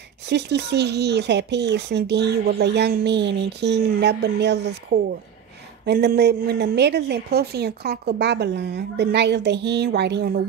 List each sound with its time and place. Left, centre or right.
0.3 s speech: right